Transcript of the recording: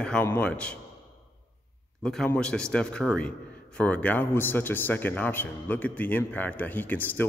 Look how much that Steph Curry, for a guy who is such a second option, look at the impact that he can still